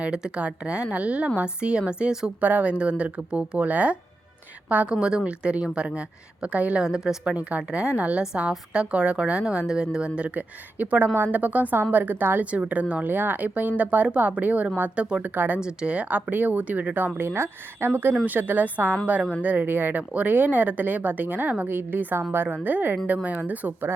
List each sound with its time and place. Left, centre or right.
0.0 s a woman's voice: centre
2.4 s a woman's voice: right
4.9 s a woman's voice: centre
6.8 s a woman's voice: centre
7.3 s a woman's voice: right
12.5 s a woman's voice: right
13.1 s a woman's voice: right
17.2 s speech: right
18.3 s speech: right